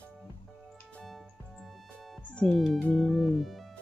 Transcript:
4V.